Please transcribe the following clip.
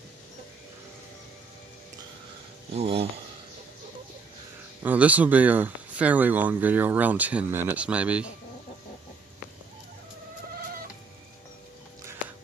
Oh well. Well, this will be a fairly long video, around 10 minutes maybe.